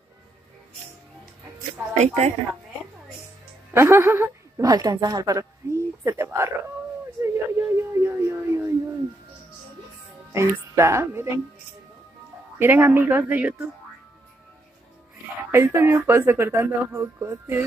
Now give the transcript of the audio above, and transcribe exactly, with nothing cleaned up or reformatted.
Ahí está. Los alcanzas, Álvaro. Ay, se te barro. Ay, ay, ay, ay, ay, ay, ay. Ahí está, miren. Miren, amigos de YouTube. Ahí está mi esposo cortando jocotes.